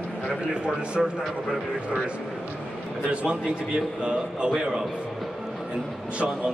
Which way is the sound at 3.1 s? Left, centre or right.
Right.